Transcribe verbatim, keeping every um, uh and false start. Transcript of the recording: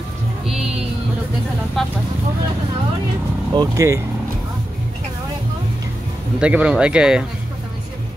Y lo que son las papas. ¿Cómo la zanahoria? Ok. ¿La zanahoria cómo? Hay que preguntar, hay que...